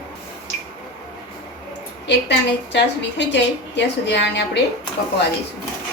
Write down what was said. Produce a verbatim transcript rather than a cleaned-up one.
એક તારની ચાસણી થઈ જાય ત્યાં સુધી આને આપણે પકવા દઈશું.